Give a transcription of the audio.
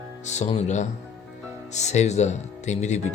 Sonra sevda demiri bile.